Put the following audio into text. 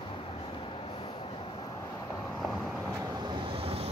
(no speech)